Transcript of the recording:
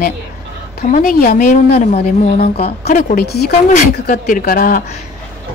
ね。玉ねぎ飴色になるまでもうなんか、かれこれ1時間ぐらいかかってるから。